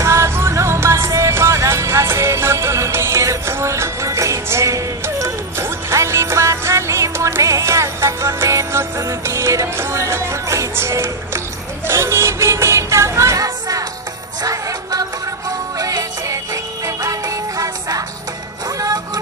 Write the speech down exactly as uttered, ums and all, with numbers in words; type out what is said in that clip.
ফাগুন মাসে পরাণ ঘাসে নতুন বিয়ের ফুল ফুটিছে। উথালি পাথালি মনে আলতা কোণে নতুন বিয়ের ফুল ফুটিছে। ইনি বিনি টাকাসা সাহেব বাবুর বউ এসে দেখতে ভারী খাসা।